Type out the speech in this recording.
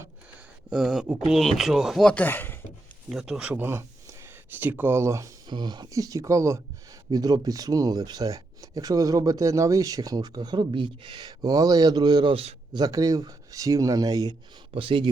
Уклону цього хватить для того, щоб воно стікало. І стікало, відро підсунули, все. Якщо ви зробите на вищих ножках, робіть. Але я другий раз закрив, сів на неї, посидів.